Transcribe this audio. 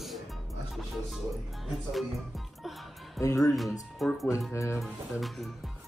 Ingredients: pork with ham and chemical.